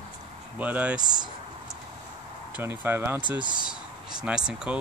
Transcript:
Bud Ice, 25 ounces. It's nice and cold.